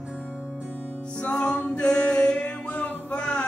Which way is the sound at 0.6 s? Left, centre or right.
Right.